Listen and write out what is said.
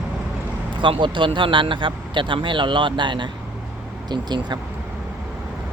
ความอดทนเท่านั้นนะครับ จะทำให้เรารอดได้นะ จริง ๆ ครับ